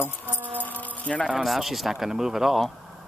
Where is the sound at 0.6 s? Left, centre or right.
Left.